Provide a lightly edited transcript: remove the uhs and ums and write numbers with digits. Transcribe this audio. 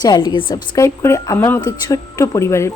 চ্যানেলটিকে সাবস্ক্রাইব করে আমার মতো ছোট্ট পরিবারের।